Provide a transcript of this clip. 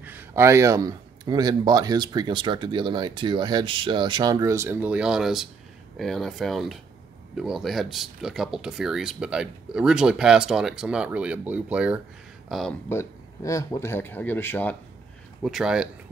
I went ahead and bought his pre-constructed the other night too. I had Chandra's and Liliana's, and I found, well, they had a couple Teferis, but I originally passed on it because I'm not really a blue player. But yeah, what the heck, I get a shot. We'll try it.